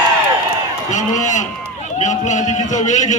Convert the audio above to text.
त्यामुळं मी आपला अधिकीचा वेळ घेत.